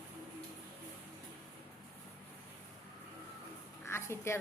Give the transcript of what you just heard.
80 টাকার।